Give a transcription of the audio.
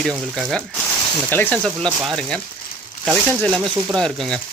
Video உங்களுக்காக. இந்த கலெக்ஷன்ஸை ஃபுல்லாக பாருங்கள். கலெக்ஷன்ஸ் எல்லாமே சூப்பராக இருக்குங்க.